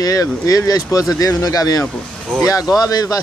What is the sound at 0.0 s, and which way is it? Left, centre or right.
Speech, left.